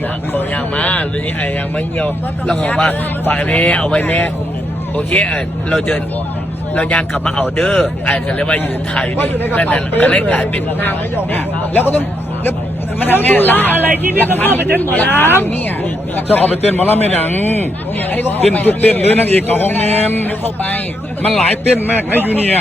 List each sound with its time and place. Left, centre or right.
0.3 s a man's voice: left
4.0 s a man's voice: left
9.1 s a man's voice: left
15.1 s speech: left
16.3 s a man's voice: left
21.8 s a man's voice: left